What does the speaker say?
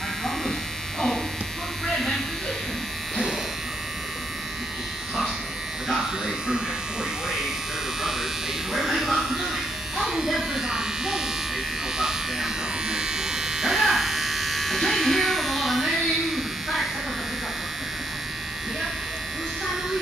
My problem. Oh, good friend and physician. Hospital. The doctor, they proved it 40 ways. They're the brothers. They know everything about the building. And everybody's name. They should know about the damn dog next door. Enough! I came here with a lot of names and facts I got to pick up from you. Yeah? First time.